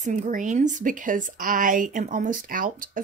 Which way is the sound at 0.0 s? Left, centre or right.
Right.